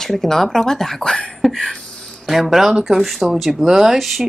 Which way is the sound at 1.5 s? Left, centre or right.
Centre.